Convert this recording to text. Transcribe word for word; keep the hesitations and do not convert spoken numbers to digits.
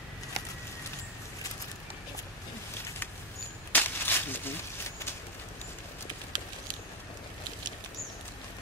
Mm-hmm.